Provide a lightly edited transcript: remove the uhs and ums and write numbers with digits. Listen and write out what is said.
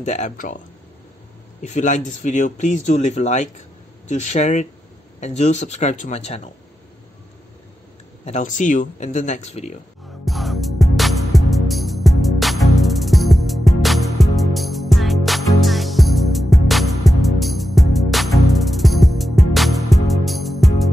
The app drawer. If you like this video, please do leave a like, do share it, and do subscribe to my channel. And I'll see you in the next video.